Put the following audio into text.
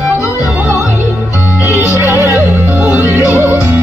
És elfújjuk.